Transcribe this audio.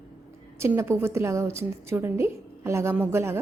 చిన్న పువ్వొత్తిలాగా వచ్చింది చూడండి, అలాగా మొగ్గలాగా.